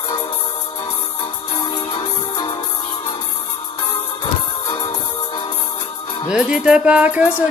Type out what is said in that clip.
Ne dites pas que ce